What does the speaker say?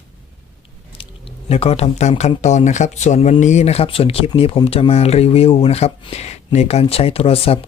แล้วก็ทำตามขั้นตอนนะครับ ส่วนวันนี้นะครับ ส่วนคลิปนี้ผมจะมารีวิวนะครับ ในการใช้โทรศัพท์